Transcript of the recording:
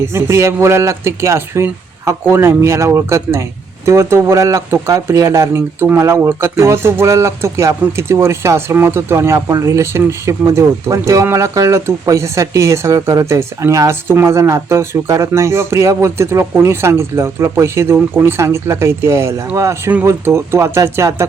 आणि प्रिया बोलायला लागते की अश्विन हा कोण आहे, मी याला ओळखत नाही. तेव्हा तो बोलायला लागतो, काय प्रिया डार्लिंग, तू मला ओळखत नाही? तेव्हा तो बोलायला लागतो की आपण किती वर्ष आश्रमात होतो आणि आपण रिलेशनशिपमध्ये होतो, पण तेव्हा मला कळलं तू पैशासाठी हे सगळं करत आहेस आणि आज तू माझं नातं स्वीकारत नाही. तेव्हा प्रिया बोलते, तुला कोणी सांगितलं? तुला पैसे देऊन कोणी सांगितलं का इथे यायला? तेव्हा अश्विन बोलतो, तू आताच्या आता.